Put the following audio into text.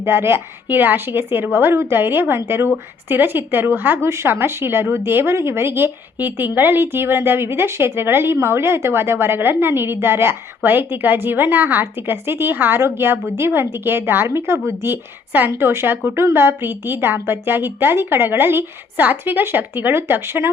ಈ ರಾಶಿಗೆ ಸೇರುವವರು ಧೈರ್ಯವಂತರು, ಸ್ಥಿರಚಿತ್ತರು ಹಾಗೂ ಶ್ರಮಶೀಲರು. ದೇವರು ಇವರಿಗೆ ಈ ತಿಂಗಳಲ್ಲಿ ಜೀವನದ ವಿವಿಧ ಕ್ಷೇತ್ರಗಳಲ್ಲಿ ಮೌಲ್ಯಯುತವಾದ ವರಗಳನ್ನು ನೀಡಿದ್ದಾರೆ. ವೈಯಕ್ತಿಕ ಜೀವನ, ಆರ್ಥಿಕ ಸ್ಥಿತಿ, ಆರೋಗ್ಯ, ಬುದ್ಧಿವಂತಿಕೆ, ಧಾರ್ಮಿಕ ಬುದ್ಧಿ, ಸಂತೋಷ, ಕುಟುಂಬ, ಪ್ರೀತಿ, ದಾಂಪತ್ಯ ಇತ್ಯಾದಿ ಕಡೆಗಳಲ್ಲಿ ಸಾತ್ವಿಕ ಶಕ್ತಿಗಳು ತಕ್ಷಣ.